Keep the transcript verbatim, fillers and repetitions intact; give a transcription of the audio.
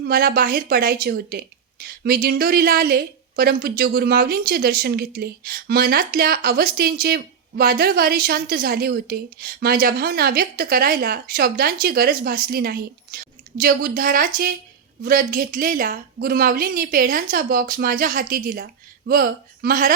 मला बाहेर पडायचे होते. मी दिंडोरीला आले. परमपूज्य गुरुमाऊलींचे दर्शन घेतले. मनातल्या अवस्थेचे वादळवारे शांत झाले होते. माझ्या भावना व्यक्त करायला शब्दांची गरज भासली नाही. जगुद्धाराचे व्रत घेतलेल्या गुरुमाऊलींनी पेढ्यांचा बॉक्स माझ्या हाती दिला व महाराज.